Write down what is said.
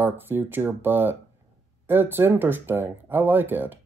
Dark future, but it's interesting. I like it.